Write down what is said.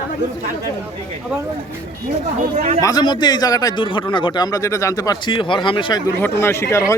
মাঝে মধ্যে এই জায়গাটায় দুর্ঘটনা ঘটে, আমরা যেটা জানতে পারছি হরহামেশাই দুর্ঘটনার শিকার হয়।